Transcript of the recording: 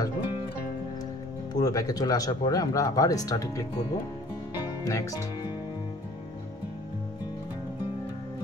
আসবো। পুরো ব্যাকে চলে আসার পরে আমরা আবার স্টার্টে ক্লিক করব, নেক্সট।